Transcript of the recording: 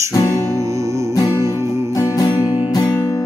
Σου.